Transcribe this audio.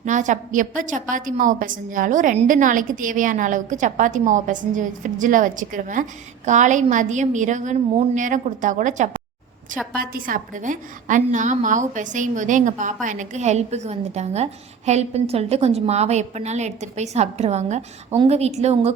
நான் எப்போ சப்பாத்தி மாவு பிசைஞ்சாலும் 2 நாளைக்கு தேவையான அளவுக்கு சப்பாத்தி மாவை பிசைஞ்சு ஃப்ரிட்ஜில் வச்சுக்கிருவேன். காலை, மதியம், இரவுன்னு 3 நேரம் கொடுத்தா கூட சப்பாத்தி சாப்பிடுவேன். அண்ட் நான் மாவு பிசையும் போதே எங்கள் பாப்பா எனக்கு ஹெல்ப்புக்கு வந்துட்டாங்க. ஹெல்ப்புன்னு சொல்லிட்டு கொஞ்சம் மாவை எப்போனாலும் எடுத்துகிட்டு போய் சாப்பிட்ருவாங்க. உங்கள் வீட்டில் உங்கள்